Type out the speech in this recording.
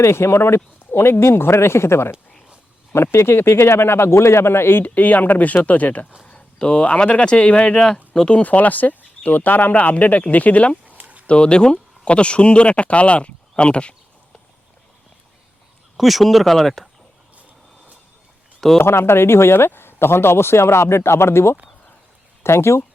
রেখে মোটামুটি অনেক দিন ঘরে রেখে খেতে পারেন, মানে পেকে পেকে যাবে না বা গলে যাবে না। এই এই আমটার বিশেষত্ব হচ্ছে এটা। তো আমাদের কাছে এই ভ্যারাইটিটা নতুন ফল আসছে, তো তার আমরা আপডেট দেখিয়ে দিলাম। তো দেখুন কত সুন্দর একটা কালার আমটার, খুবই সুন্দর কালার একটা। তো যখন আমটা রেডি হয়ে যাবে তখন তো অবশ্যই আমরা আপডেট আবার দিব। Thank you.